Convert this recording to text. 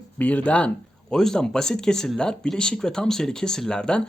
Birden. O yüzden basit kesirler bileşik ve tam sayılı kesirlerden